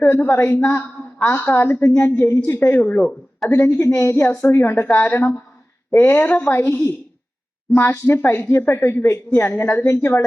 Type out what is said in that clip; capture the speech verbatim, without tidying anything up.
എന്ന് പറയുന്ന ആ കാലത്ത് ഞാൻ ജനിച്ചിട്ടേ ഉള്ളൂ. അതിലെനിക്ക് നേരിയ അസൂയുണ്ട്. കാരണം ഏറെ വൈകി മാഷിനെ പരിചയപ്പെട്ട ഒരു വ്യക്തിയാണ് ഞാൻ. അതിലെനിക്ക് വളരെ.